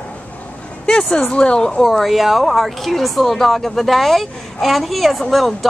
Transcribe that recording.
This is little Oreo, our cutest little dog of the day, and he is a little